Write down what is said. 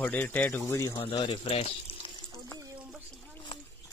ډېر ټایټ اوبه دي، خوندورې، فریش.